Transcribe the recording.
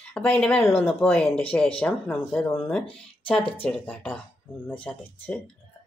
അപ്പോൾ അതിന്റെ വെള്ളമൊന്ന് പോയതിന്റെ ശേഷം നമുക്കിതൊന്ന് ചതച്ചെടുക്കാം കേട്ടോ. ഒന്ന് ചതച്ച്.